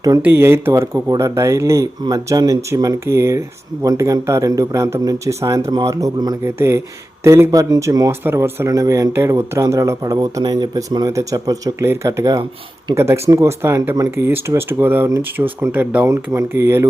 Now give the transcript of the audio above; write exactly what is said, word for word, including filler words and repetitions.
Twenty eighth వరకు కూడా daily మధ్యాహ్నం నుంచి మనకి ఒంటి గంట రెండు ప్రాంతం నుంచి సాయంత్రం ఆరు లోపల మనకైతే తేలికపాటి నుంచి మోస్తరు వర్షాలు అనేవి ఎంటైర్ ఉత్తరాంధ్రలో పడబోతున్నాయని చెప్పేసి మనమైతే చెప్పొచ్చు క్లియర్ కట్గా. ఇంకా దక్షిణ కోస్తా అంటే మనకి ఈస్ట్ వెస్ట్ గోదావరి నుంచి చూసుకుంటే డౌన్కి మనకి ఏలూరు.